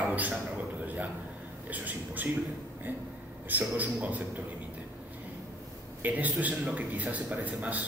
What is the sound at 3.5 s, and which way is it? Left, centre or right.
Speech, right.